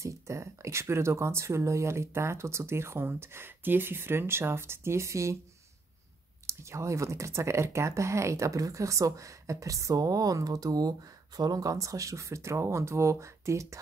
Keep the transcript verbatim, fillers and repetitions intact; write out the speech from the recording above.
Seite. Ich spüre da ganz viel Loyalität, die zu dir kommt. Tiefe Freundschaft, tiefe, ja, ich will nicht gerade sagen Ergebenheit, aber wirklich so eine Person, wo du voll und ganz kannst darauf vertrauen und wo dir die